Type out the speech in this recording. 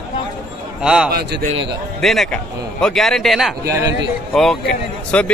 देनेका. Oh గ్యారంటీనా? Guarantee. Okay. So.